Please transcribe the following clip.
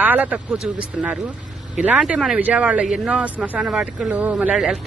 చాలా తక్కువ చూపిస్తున్నారు. ఇలాంటి మన విజయవాడలో ఎన్నో శ్మశాన వాటికలు, మళ్ళీ.